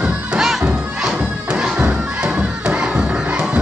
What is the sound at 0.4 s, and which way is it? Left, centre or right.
Music, centre.